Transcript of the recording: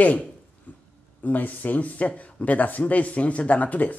Tem uma essência, um pedacinho da essência da natureza.